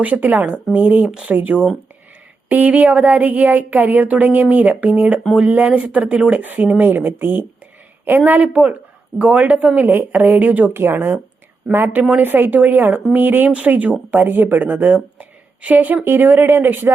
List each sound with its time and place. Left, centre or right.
0.0 s a woman's voice: right
1.0 s speech: centre
1.4 s a woman's voice: right
11.6 s speech: centre
12.1 s a woman's voice: right